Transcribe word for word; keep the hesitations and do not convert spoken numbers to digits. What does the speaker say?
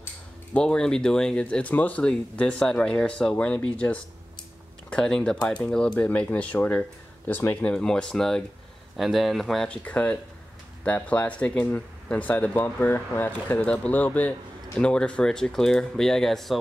What we're gonna be doing, it's, it's mostly this side right here, so we're gonna be just cutting the piping a little bit, making it shorter, just making it more snug. And then we're gonna have to cut that plastic in inside the bumper. We're gonna have to cut it up a little bit in order for it to clear. But yeah guys, so